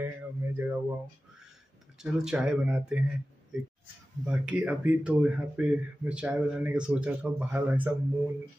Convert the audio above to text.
और मैं जगा हुआ हूँ। तो चलो चाय बनाते हैं एक। बाकी अभी तो यहाँ पे मैं चाय बनाने का सोचा था, बाहर ऐसा मून।